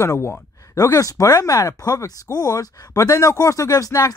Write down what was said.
Gonna want. They'll give Spider-Man a perfect scores, but then of course they'll give Snacks.